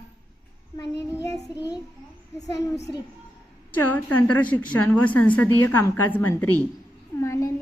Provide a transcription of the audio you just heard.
माननीय श्री हसन मुश्रीफ. उच्च तंत्रशिक्षण व संसदीय कामकाज मंत्री. माननीय.